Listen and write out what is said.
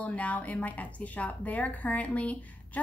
Now in my Etsy shop. They are currently just